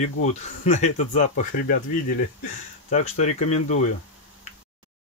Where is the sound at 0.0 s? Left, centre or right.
Left.